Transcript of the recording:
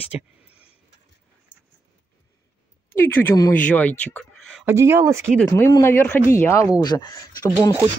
И чуть мой зайчик. Одеяло скидывает. Мы ему наверх одеяло уже, чтобы он хоть.